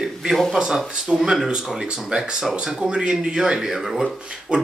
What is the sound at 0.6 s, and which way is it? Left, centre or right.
Speech, centre.